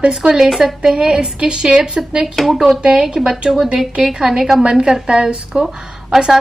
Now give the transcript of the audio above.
इसको ले सकते हैं। इसके शेप्स इतने क्यूट होते हैं कि बच्चों को देख के ही खाने का मन करता है उसको। और साथ